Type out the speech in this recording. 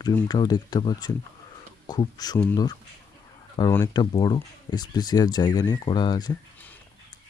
রুমটাও দেখতে পাচ্ছেন খুব সুন্দর আর অনেকটা বড় স্পেসিয়াস জায়গা নিয়ে করা আছে।